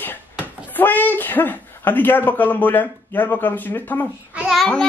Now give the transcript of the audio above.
Fink. Hadi gel bakalım Buğlem. Gel bakalım şimdi. Tamam. Ay.